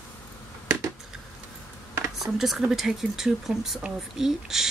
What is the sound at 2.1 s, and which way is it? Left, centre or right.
A woman's voice, centre.